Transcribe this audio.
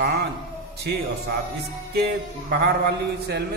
5, 6 और 7। इसके बाहर वाली सेल में।